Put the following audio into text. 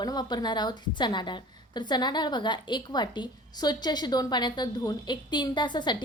आपण वापरणार आहोत चणा डाळ. तर चणा डाळ बघा, एक वाटी स्वच्छ अशी दोन पाण्यातनं धुवून एक 3 तासासाठी.